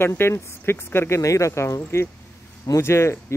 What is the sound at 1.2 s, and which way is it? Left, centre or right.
Speech, left.